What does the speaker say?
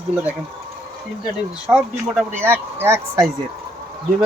গুলো দেখেন, তিনটা ডিম, সব ডিম মোটামুটি এক এক সাইজের ডিমের।